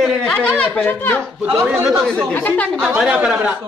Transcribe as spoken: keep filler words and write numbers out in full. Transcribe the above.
Esperen, esperen, esperen. No, todavía no toques el tiempo. Pará, pará, pará.